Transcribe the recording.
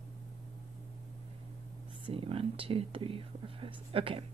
Let's see, 1, 2, 3, 4, 5, 6. Okay.